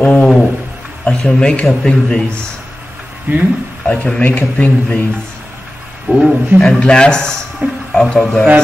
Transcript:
Oh, I can make a pink vase. Hmm? I can make a pink vase. Oh. And glass out of the.